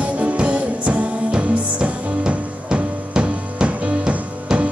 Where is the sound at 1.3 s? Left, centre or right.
Right.